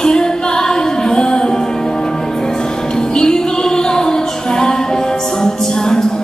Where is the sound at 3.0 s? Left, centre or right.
Centre.